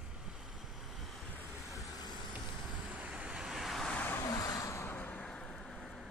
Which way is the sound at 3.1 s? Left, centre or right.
Centre.